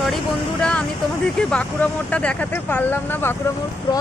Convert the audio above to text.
Sorry বন্ধুরা, আমি তোমাদেরকে বাঁকুড়া মোড়টা দেখাতে পারলাম না, বাঁকুড়া মোড় ক্রস।